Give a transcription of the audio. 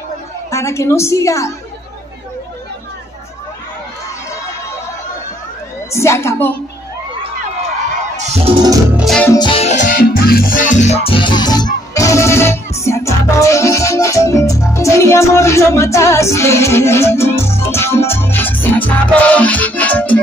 Para que no siga. Se acabó. Se acabó. Mi amor lo mataste. Se acabó.